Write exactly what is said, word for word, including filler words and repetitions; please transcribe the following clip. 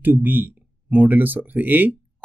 To B modulus of A.